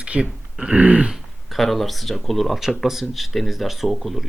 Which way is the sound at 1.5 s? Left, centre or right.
Centre.